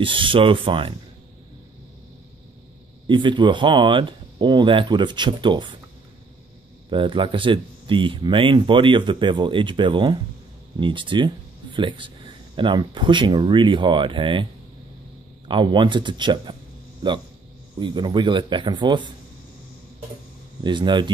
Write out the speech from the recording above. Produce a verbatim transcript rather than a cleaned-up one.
is so fine. If it were hard, all that would have chipped off. But like I said, the main body of the bevel, edge bevel, needs to flex. And I'm pushing really hard, hey? I want it to chip. Look, we're gonna wiggle it back and forth. There's no